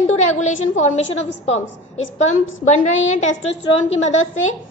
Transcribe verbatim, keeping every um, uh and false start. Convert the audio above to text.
To regulation formation of sperms. Sperms बन रहे हैं टेस्टोस्टेरोन की मदद से।